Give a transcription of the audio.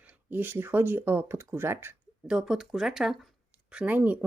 Jeśli chodzi o podkurzacz, do podkurzacza przynajmniej u